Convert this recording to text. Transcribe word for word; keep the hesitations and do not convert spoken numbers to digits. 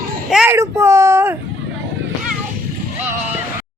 এই রূপো।